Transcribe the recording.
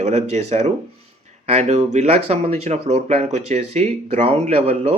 Develop చేశారు. And విల్లాకి సంబంధించిన floor ప్లాన్కి వచ్చేసి గ్రౌండ్ లెవెల్లో.